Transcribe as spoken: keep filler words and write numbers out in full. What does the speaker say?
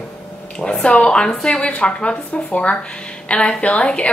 What? So honestly, we've talked about this before, and I feel like it